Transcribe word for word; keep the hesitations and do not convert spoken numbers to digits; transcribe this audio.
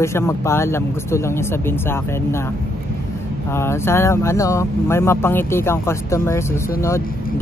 Siya magpaalam, gusto lang niya sabihin sa akin na uh, sana ano, may mapangiti kang customer susunod.